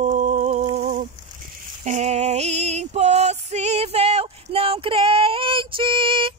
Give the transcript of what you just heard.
É impossível não crer em ti.